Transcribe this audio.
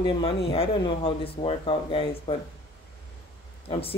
Their money. I don't know how this work out, guys, but I'm seeing.